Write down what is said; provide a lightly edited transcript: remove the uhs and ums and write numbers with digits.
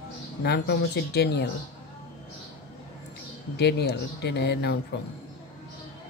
Noun form হচ্ছে Daniel, Daniel, ডেনাইয়ের noun form.